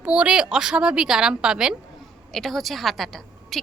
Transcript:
পরে অস্বাভাবিক আরাম পাবেন। এটা হচ্ছে হাতাটা, ঠিক।